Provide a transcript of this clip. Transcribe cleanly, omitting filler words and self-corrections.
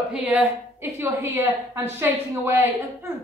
Up here, if you're here, I'm shaking away.